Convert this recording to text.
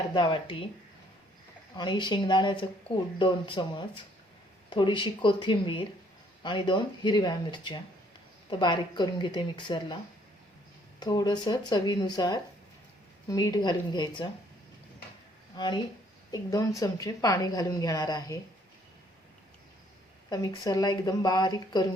अर्धा वाटी आणि शेंगदाण्याचं कूट 2 चमच, थोडीशी कोथिंबीर आणि 2 हिरव्या मिरच्या. तर बारीक करून घेते मिक्सरला. थोडंसं चवीनुसार मीठ घालून घ्यायचं आणि 1-2 चमचे पाणी घालून घेणार आहे. तर मिक्सरला एकदम बारीक करून.